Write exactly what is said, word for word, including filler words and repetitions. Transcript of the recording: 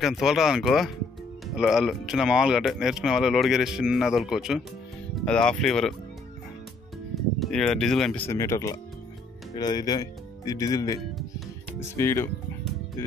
కానీ తోలరాదనుకో, వాళ్ళు చిన్న మామూలుగా అంటే నేర్చుకునే వాళ్ళు లోడ్ గేర్ చిన్న తోలుకోవచ్చు. అది ఆఫ్ లీవర్. ఇక్కడ డీజిల్ కనిపిస్తుంది మీటర్లో. ఇక్కడ ఇదే ఇది డీజిల్ది స్పీడు. ఇది.